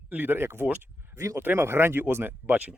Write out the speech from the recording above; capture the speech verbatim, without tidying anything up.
лідер, як вождь, він отримав грандіозне бачення.